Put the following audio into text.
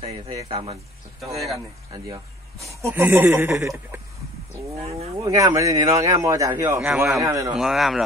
ใส่สามอัน เจ้าใส่กันนี่ อันเดียว โอ้ งามเลยนี่เนาะ งามบ่อาจารย์พี่ออก งาม งาม งามเลยเนาะ หัวงามแล้